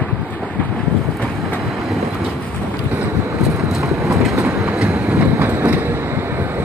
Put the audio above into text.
(no speech)